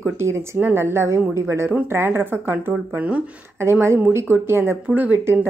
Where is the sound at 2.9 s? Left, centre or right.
Right.